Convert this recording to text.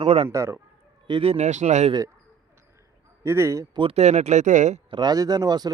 కూడా అంటారు. ఇది నేషనల్ హైవే. ఇది పూర్తి అయినట్లయితే రాజధాని వాసులు.